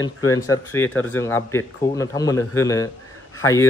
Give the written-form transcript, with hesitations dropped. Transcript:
Influencer creator जों आपडेटखौ नोंथांमोननो होनो हायो।